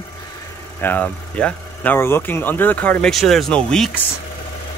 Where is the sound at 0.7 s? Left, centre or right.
Centre.